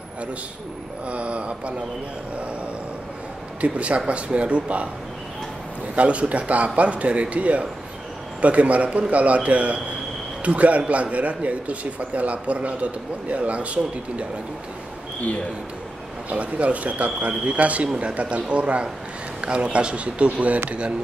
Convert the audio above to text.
Harus dipersiapkan sedemikian rupa. Ya, kalau sudah tahapan, sudah ready ya, bagaimanapun kalau ada dugaan pelanggaran, yaitu sifatnya laporan atau temuan, ya langsung ditindaklanjuti. Iya. Gitu. Apalagi kalau sudah tahap klarifikasi, mendatangkan orang, kalau kasus itu hubungannya dengan